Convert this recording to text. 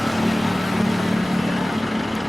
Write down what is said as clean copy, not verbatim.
(no speech)